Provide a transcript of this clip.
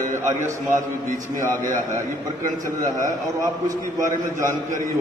आर्य समाज भी बीच में आ गया है, ये प्रकरण चल रहा है और आपको इसके बारे में जानकारी।